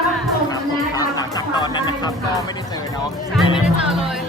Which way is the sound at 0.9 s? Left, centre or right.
Centre.